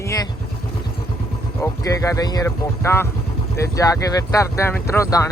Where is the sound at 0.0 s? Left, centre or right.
Centre.